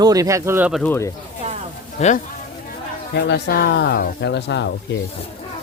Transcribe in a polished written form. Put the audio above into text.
ทูนี่แพ็คเท่าเรือปลาทูดิ ฮะ แพ็คละ20แพ็คละ20โอเคครับ